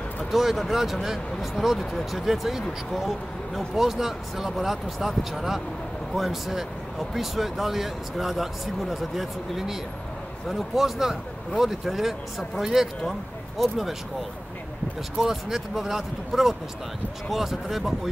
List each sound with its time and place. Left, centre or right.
0.3 s speech: centre
15.1 s speech: centre